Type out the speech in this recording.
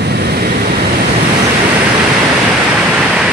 (no speech)